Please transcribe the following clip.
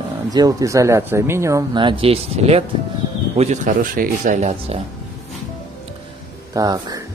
Делать изоляцию минимум на 10 лет, будет хорошая изоляция. Так.